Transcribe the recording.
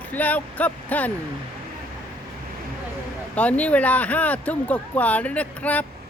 แล้วครับท่าน ตอนนี้เวลา5 ทุ่มกว่าๆแล้วนะครับ